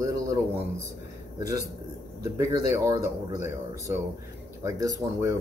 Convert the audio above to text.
Little ones. They're just, the bigger they are, the older they are. So like this one way